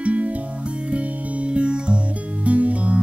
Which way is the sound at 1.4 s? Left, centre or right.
Right.